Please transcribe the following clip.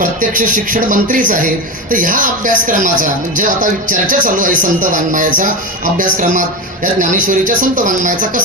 प्रत्यक्ष शिक्षण मंत्रीच आहेत. तर ह्या अभ्यासक्रमाचा जे आता चर्चा चालू आहे संत वाङ्मयाचा अभ्यासक्रमात, या ज्ञानेश्वरीच्या संत वाङ्मयाचा.